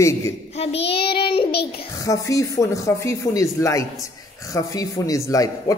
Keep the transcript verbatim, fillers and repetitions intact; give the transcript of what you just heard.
Big. Kabirun, big. Khafifun, khafifun is light. Khafifun is light. What